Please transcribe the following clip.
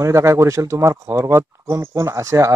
মণি ডেকাই কৰিছিল, তোমাৰ ঘৰত কোন কোন আছে?